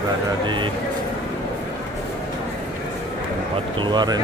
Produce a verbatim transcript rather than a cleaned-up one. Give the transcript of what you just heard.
Berada di tempat keluar.